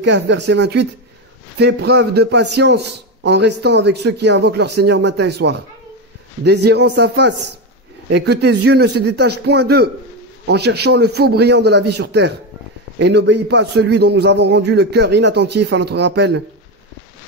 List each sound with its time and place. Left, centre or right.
0.0 s a man's voice: right